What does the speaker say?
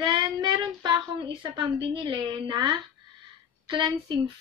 Then, meron pa akong isa pang binili na cleansing